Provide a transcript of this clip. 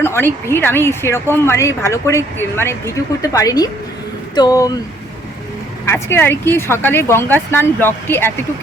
অনেক ভিড়, আমি সেরকম মানে ভালো করে মানে ভিডিও করতে পারিনি। তো আজকে আর কি সকালে গঙ্গা স্নান ব্লগটি এতটুকু।